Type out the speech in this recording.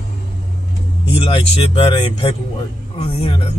He like shit better than paperwork. Oh yeah, that's